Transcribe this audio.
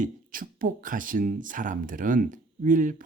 축복하신 사람들은 will.